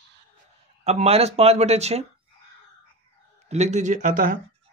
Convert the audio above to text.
अब -5/6 लिख दीजिए, आता है।